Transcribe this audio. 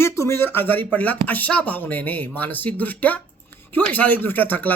तुम्ही जर आजारी पडलात अशा भावनेने मानसिकदृष्ट्या किंवा शारीरिकदृष्ट्या थकला.